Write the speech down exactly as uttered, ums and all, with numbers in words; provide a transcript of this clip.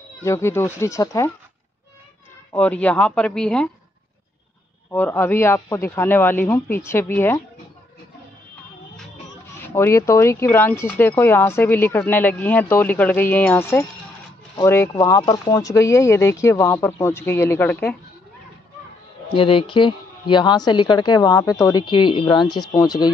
जो कि दूसरी छत है, और यहाँ पर भी है, और अभी आपको दिखाने वाली हूँ पीछे भी है। और ये तोरी की ब्रांचेस देखो यहाँ से भी निकलने लगी हैं, दो निकल गई हैं यहाँ से और एक वहाँ पर पहुँच गई है। ये देखिए वहाँ पर पहुँच गई है निकल के, ये देखिए यहाँ से निकल के वहाँ पे तोरी की ब्रांचेस पहुँच गई।